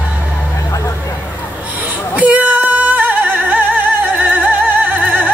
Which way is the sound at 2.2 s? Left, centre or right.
Right.